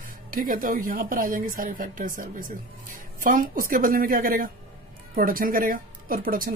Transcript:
ठीक है, तो यहाँ पर आ जाएंगे सारे factor services. Firm उसके बदले में क्या करेगा, प्रोडक्शन करेगा, और प्रोडक्शन।